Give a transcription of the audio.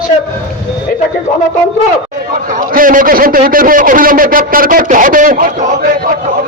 এটা কি গণতন্ত্র? সন্ত্রাসীদের অবিলম্বে গ্রেপ্তার করতে হবে।